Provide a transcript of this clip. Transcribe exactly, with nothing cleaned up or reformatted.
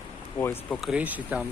Ось по криші там.